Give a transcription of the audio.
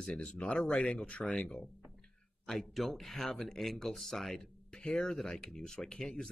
In is not a right angle triangle. I don't have an angle side pair that I can use, so I can't use